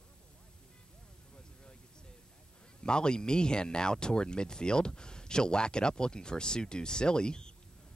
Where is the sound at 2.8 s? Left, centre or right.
Left.